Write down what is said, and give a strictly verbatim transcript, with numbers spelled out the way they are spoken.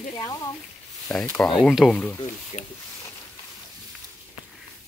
Đấy, cỏ um tùm luôn.